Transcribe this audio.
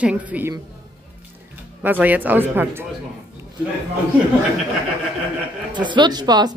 Geschenk für ihn, was er jetzt auspackt. Das wird Spaß.